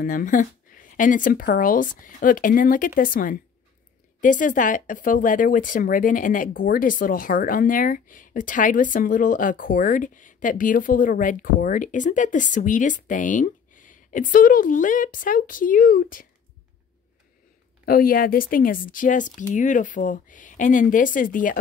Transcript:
Them. And then some pearls. Look, and then look at this one. This is that faux leather with some ribbon and that gorgeous little heart on there, tied with some little cord, that beautiful little red cord. Isn't that the sweetest thing? It's the little lips. How cute. Oh yeah, this thing is just beautiful. And then this is the,